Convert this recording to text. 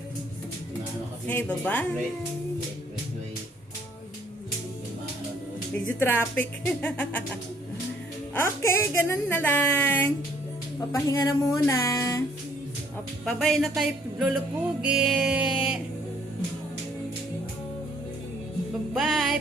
Maano kasi Okay, bye-bye. Expressway. Medyo maano doon. Medyo traffic. Okay, ganun na lang. Papahinga na muna. Bye-bye na tayo, Lolo Pugi. Bye-bye.